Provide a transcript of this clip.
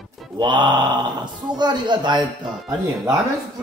와, 쏘가리가 다 했다. 아니, 라면 스프.